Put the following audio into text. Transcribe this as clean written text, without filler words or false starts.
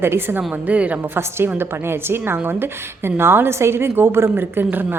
தரிசனம் வந்து நம்ம ஃபஸ்ட்டே வந்து பண்ணியாச்சு. நாங்கள் வந்து இந்த 4 சைடுமே கோபுரம் இருக்குன்றனால.